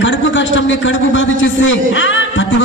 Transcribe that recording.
కడుపు కష్టం, నీ కడుపు బాధ చూస్తే ప్రతి.